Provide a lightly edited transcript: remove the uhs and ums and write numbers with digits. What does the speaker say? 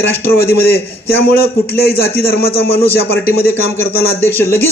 राष्ट्रवादीमध्ये. त्यामुळं कुठल्याही जाती धर्माचा माणूस या पार्टीमध्ये काम करताना अध्यक्ष लगेच.